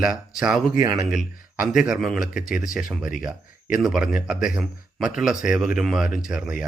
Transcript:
ചാവുകയാണെങ്കിൽ അന്ത്യകർമ്മങ്ങളൊക്കെ ചെയ്ത ശേഷം വരിക എന്ന് പറഞ്ഞ് അദ്ദേഹം മറ്റുള്ള സേവകന്മാരും ചേർന്ന്.